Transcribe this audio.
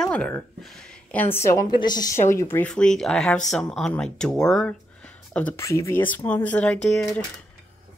Calendar. And so I'm going to just show you briefly. I have some on my door of the previous ones that I did.